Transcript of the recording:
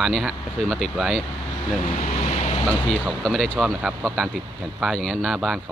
มาณนี้ฮะก็คือมาติดไว้หนึ่ง บางทีเขาก็ไม่ได้ชอบนะครับเพราะการติดแผ่นป้ายอย่างเงี้ยหน้าบ้านเขา